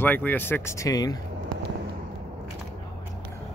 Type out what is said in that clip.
Likely a 16.